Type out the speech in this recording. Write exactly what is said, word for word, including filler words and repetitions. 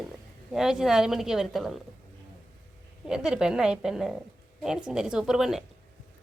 ഞാൻ വെച്ച് നാല് മണിക്കേ വരത്തുള്ളൂ. എന്തൊരു പെണ്ണായി പെണ്ണ്, നേരെ സുന്ദരി, സൂപ്പർ പെണ്ണെ.